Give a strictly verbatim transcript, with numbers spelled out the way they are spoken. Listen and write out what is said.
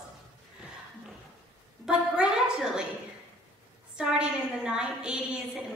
But gradually, starting in the eighties and